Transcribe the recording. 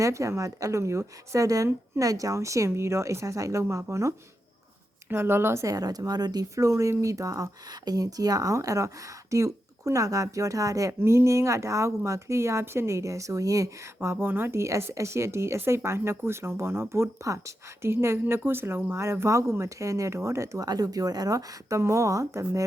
နက်ဖြန်မှာအဲ့လိုမျိုး sentence နှစ်ကြောင်းယှဉ်ပြီးတော့ exercise လုပ်မှာပေါ့နော်အဲ့တော့လောလောဆယ်ကတော့ကျမတို့ဒီ flow လေးမိသွားအောင်အရင်ကြည့်ရအောင်။အဲ့တော့ဒီခုနကပြောထားတဲ့ meaning ကတအားကမှ clear ဖြစ်နေတယ်ဆိုရင်ဟာပေါ့နော်ဒီအရှိဒီအစိတ်ပိုင်းနှစ်ခုစလုံးပေါ့နော် both parts ဒီနှစ်ခုစလုံးမှာတဲ့ verb ကိုမထည့်နဲ့တော့တဲ့သူကအဲ့လိုပြောတယ်အဲ့တော့ the more the